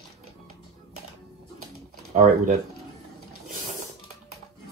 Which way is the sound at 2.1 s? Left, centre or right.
Right.